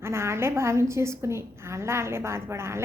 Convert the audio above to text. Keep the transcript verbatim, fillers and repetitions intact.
అని వాళ్ళే భావించేసుకుని వాళ్ళ వాళ్ళే బాధపడి వాళ్ళే.